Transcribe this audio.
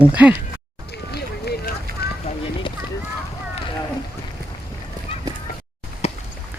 ค่ะ